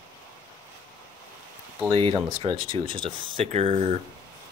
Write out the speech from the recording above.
Blade on the Stretch 2, it's just a thicker,